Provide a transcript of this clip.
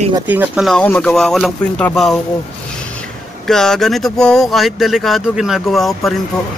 Ingat-ingat na lang ako, magawa ko lang po yung trabaho ko. Ganito po ako, kahit delikado, ginagawa ko pa rin po.